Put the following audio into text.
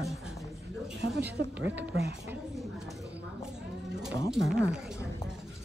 What happened to the bric-a-brac? Bummer.